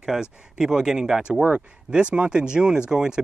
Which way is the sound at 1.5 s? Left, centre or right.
Right.